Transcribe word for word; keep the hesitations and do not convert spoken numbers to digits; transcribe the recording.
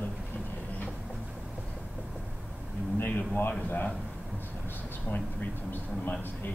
Of P K A. Do the negative log of that, so six point three times ten to the minus eight.